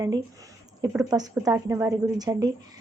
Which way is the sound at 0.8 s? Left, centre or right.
Centre.